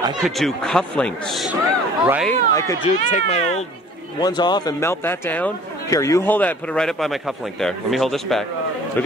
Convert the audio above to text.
I could do cufflinks, right? I could take my old ones off and melt that down. Here, you hold that, put it right up by my cufflink there. Let me hold this back.